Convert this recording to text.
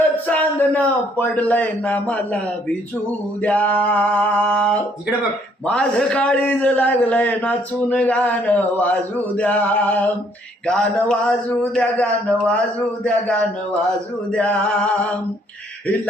चांदणं पडलंय ना मला भिजू द्या. इकडे बघ. माझं काळीज लागलंय नाचून, गाणं वाजू द्या, गाणं वाजू द्या, गाणं वाजू द्या, गाणं वाजू द्या.